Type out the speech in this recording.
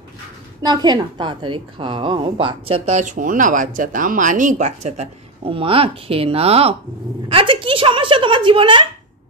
না খেয়ে না, তাড়াতাড়ি খাও বাচ্চাটা, শোন না বাচ্চাটা, মানিক বাচ্চাটা, ও মা খেয়ে নাও। আচ্ছা কি সমস্যা তোমার জীবনে?